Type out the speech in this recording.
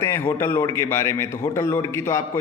हैं hotel load के बारे में। तो होटल लोड की तो आपको